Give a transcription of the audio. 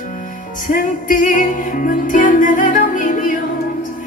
Sentir no entiende de dominios.